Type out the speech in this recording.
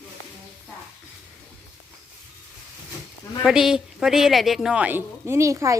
พอดีพอดีแหละเด็กหน่อย นี่ไข่